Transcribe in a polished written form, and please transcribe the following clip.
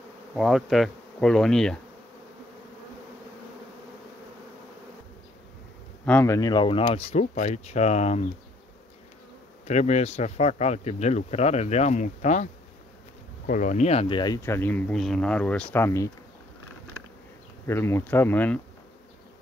O altă colonie. Am venit la un alt stup, aici trebuie să fac alt tip de lucrare, de a muta colonia de aici, din buzunarul ăsta mic. Îl mutăm în